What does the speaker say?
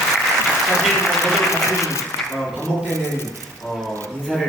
사실 뭐 저도 같은 반복되는 인사를.